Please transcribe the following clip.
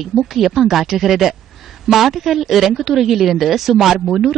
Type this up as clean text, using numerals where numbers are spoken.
முக்கிய பங்காற்றுகிறது. மாதகல் இறங்குதுறையில் இருந்து சுமார் 300